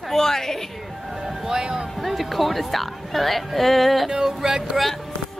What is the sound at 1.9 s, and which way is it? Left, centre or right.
Speech, centre.